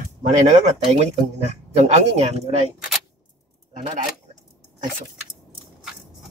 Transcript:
Mà này nó rất là tiện, chỉ cần nè, cần ấn cái ngàm vô đây là nó đã.